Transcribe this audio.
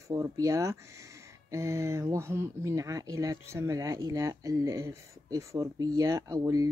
الإيفوربيا، وهم من عائلة تسمى العائلة الإيفوربية أو.